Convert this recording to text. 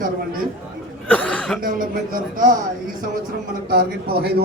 అండి. Skill development తరఫున ఈ సంవత్సరం మనకు టార్గెట్ 15.